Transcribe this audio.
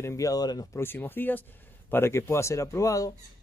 Enviado ahora en los próximos días para que pueda ser aprobado.